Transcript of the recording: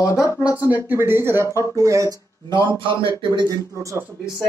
Other production activities referred to as non-farm activities includes.